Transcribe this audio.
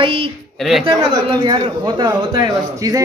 भाई खतरनाक मतलब यार होता है बस चीजें।